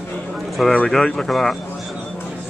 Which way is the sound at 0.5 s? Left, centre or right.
Centre.